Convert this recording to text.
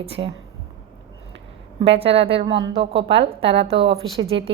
বেচারাদের মন্দ কপাল, তারা তো অফিসে যেতে।